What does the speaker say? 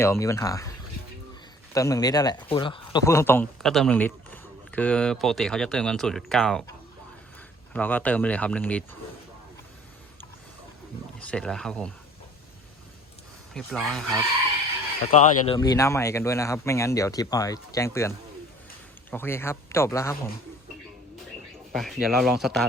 ดี๋ยวมีปัญหา เติม1 ลิตรได้แหละ พูดแล้วพูดตรงๆ ก็เติม1 ลิตร คือปกติเขาจะเติมกัน0.9 เราก็เติมไปเลยครับ1 ลิตร เสร็จแล้วครับผม เรียบร้อยครับ แล้วก็อย่าลืมรีหน้าใหม่กันด้วยนะครับ ไม่งั้นเดี๋ยว Trip Oil แจ้งเตือน โอเคครับ จบแล้วครับผม ไปเดี๋ยวเราลองสตาร์ท